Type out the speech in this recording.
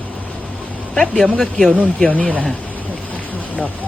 แป๊บเดียวมันก็เกี่ยวนู่นเกี่ยวนี่แหละฮะ ดอก